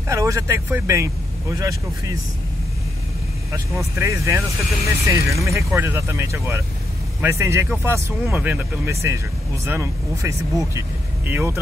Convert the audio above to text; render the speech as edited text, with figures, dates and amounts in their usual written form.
Cara, hoje até que foi bem. Hoje eu acho que eu fiz, acho que umas 3 vendas foi pelo Messenger, não me recordo exatamente agora. Mas tem dia que eu faço uma venda pelo Messenger, usando o Facebook e